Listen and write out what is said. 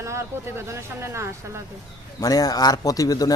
আর প্রতিবেদনের সামনে না আসা লাগে। মানে আর প্রতিবেদনে।